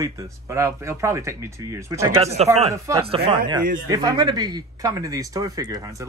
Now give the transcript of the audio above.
This, but it'll probably take me 2 years, which I guess is part of the fun. That's the fun, yeah. If I'm going to be coming to these toy figure hunts, I'd